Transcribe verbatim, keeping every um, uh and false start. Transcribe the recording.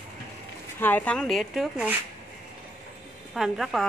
Hai thắng đĩa trước nha. Phanh rất là.